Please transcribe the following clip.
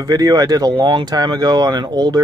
A video I did a long time ago on an older